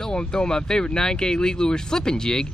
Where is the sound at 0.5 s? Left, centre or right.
Left.